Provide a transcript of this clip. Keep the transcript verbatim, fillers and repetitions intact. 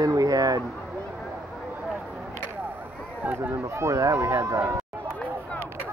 Then we had, was it then before that we had the